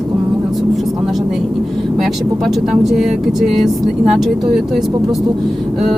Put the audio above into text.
Mówiąc, wszystko na żadnej linii. Bo jak się popatrzy tam, gdzie jest inaczej, to jest po prostu.